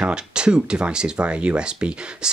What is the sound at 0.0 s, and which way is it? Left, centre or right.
Speech, right.